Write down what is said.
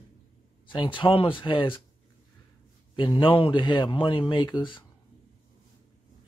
St. Thomas has been known to have money makers.